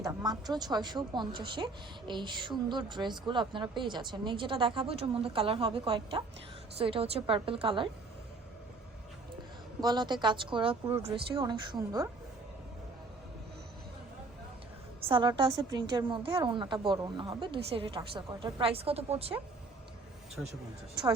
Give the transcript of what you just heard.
দাম মাত্র 650-এ এই সুন্দর ড্রেসগুলো আপনারা পেয়ে যাচ্ছেন। নেক্সট যেটা দেখাবো, এটার মধ্যে কালার হবে কয়েকটা। সো এটা হচ্ছে পার্পল কালার, গলাতে কাজ করা, পুরো ড্রেসটি অনেক সুন্দর। সালোয়ারটা আছে প্রিন্টের মধ্যে আর ওড়নাটা বড় ওড়না হবে, দুই সাইডে টার্সেল করা। এটার প্রাইস কত পড়ছে? 650।